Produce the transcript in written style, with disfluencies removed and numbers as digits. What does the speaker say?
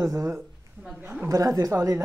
Biroz olinglar.